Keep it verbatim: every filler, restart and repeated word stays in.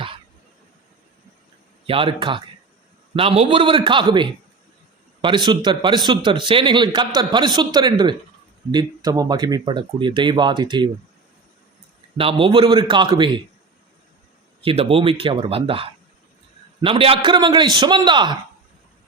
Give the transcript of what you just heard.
யாருக்காக? நாம் ஒவ்வொருவருக்காகவே. பரிசுத்தர், பரிசுத்தர், சேனைகளின் கர்த்தர் பரிசுத்தர் என்று நித்தமும் மகிமைப்படக்கூடிய தெய்வாதி தேவன் நாம் ஒவ்வொருவருக்காகவே இந்த பூமிக்கு அவர் வந்தார். நம்முடைய அக்கிரமங்களை சுமந்தார்.